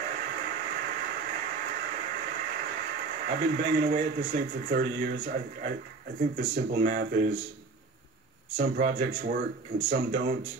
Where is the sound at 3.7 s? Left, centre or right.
Right.